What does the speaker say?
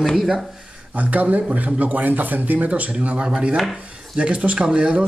Medida al cable, por ejemplo 40 centímetros sería una barbaridad, ya que estos cableados